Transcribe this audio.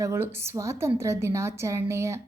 ಸ್ವಾತಂತ್ರ್ಯ ದಿನಾಚರಣೆಯ.